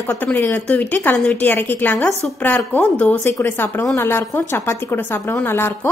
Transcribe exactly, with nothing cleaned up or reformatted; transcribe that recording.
கொத்தமல்லி தூவிட்டு கலந்து விட்டு இறக்கிக்கலாங்க. சூப்பராக இருக்கும். தோசை கூட சாப்பிடவும் நல்லாயிருக்கும், சப்பாத்தி கூட சாப்பிடவும் நல்லாயிருக்கும்.